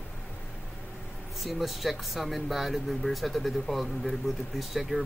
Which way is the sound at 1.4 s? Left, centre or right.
Centre.